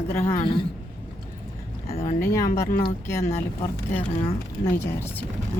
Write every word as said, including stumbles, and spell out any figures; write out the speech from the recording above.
ആഗ്രഹമാണ്. അതുകൊണ്ട് ഞാൻ പറഞ്ഞു, ഓക്കെ, എന്നാൽ പുറത്ത് ഇറങ്ങാം എന്ന് വിചാരിച്ചു.